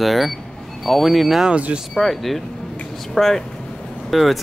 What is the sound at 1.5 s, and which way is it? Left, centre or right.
Speech, right.